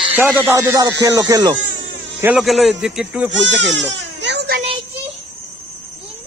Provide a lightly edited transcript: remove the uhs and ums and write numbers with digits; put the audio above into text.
चलो तो तारो खेल लो खेल लो खेल लो खेल लो, किट्टू के फूल से खेल लो।